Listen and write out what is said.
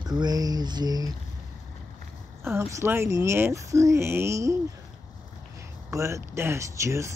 Crazy. I'm slightly insane. But that's just